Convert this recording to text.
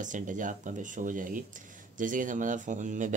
Percentage आपका पे show हो जाएगी। जैसे कि हमारा फ़ोन में।